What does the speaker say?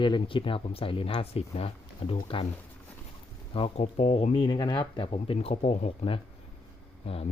เลนส์ kit นะครับ ผมใส่เลนส์50นะ มาดูกัน แล้ว GoPro ผมมีเหมือนกันนะครับ แต่ผมเป็น GoPro 6 นะ